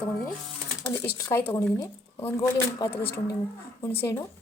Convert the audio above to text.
ತೊಗೊಂಡಿದ್ದೀನಿ. ಒಂದು ಇಷ್ಟು ಕಾಯಿ ತೊಗೊಂಡಿದ್ದೀನಿ. ಒಂದು ಗೋಲಿ ಒಂದು ಪಾತ್ರದಷ್ಟು ಹುಣಸೆಹಣ್ಣು.